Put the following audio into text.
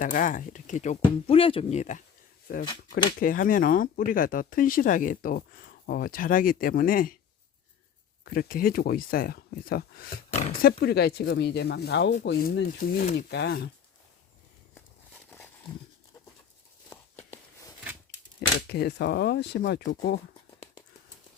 이렇게 조금 뿌려줍니다. 그래서 그렇게 하면은 뿌리가 더 튼실하게 또 자라기 때문에 그렇게 해주고 있어요. 그래서 새 뿌리가 지금 이제 막 나오고 있는 중이니까 이렇게 해서 심어주고.